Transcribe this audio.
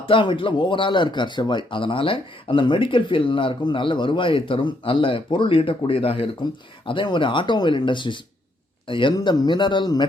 10ஆம் வீட்டில் ஓவராலாக இருக்கார் செவ்வாய். அதனால் அந்த மெடிக்கல் ஃபீல்டுலாம் இருக்கும், நல்ல வருவாயை தரும், நல்ல பொருள் ஈட்டக்கூடியதாக இருக்கும். அதே மாதிரி ஆட்டோமொபைல் இண்டஸ்ட்ரீஸ், எந்த மினரல்